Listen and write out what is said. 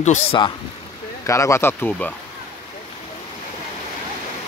Do Sá, Caraguatatuba.